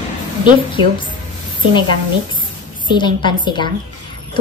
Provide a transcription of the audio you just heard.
Beef cubes, sinigang mix, siling pansigang,